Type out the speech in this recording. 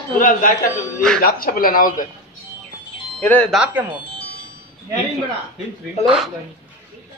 পুরা যাইতা এই যাচ্ছে বলে না বলতে। এটা দাঁত কেমন? হ্যালো।